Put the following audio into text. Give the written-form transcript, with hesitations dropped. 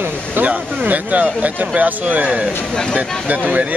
Ya, este pedazo de tubería.